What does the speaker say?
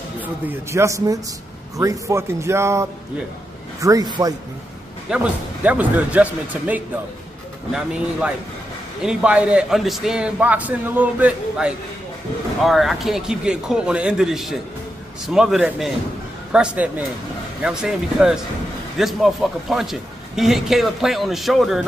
For the adjustments. Great fucking job. Yeah. Great fight, man. That was the adjustment to make, though. You know what I mean? Like, anybody that understand boxing a little bit, like, all right, I can't keep getting caught on the end of this shit. Smother that man. Press that man. You know what I'm saying? Because this motherfucker punching. He hit Caleb Plant on the shoulder and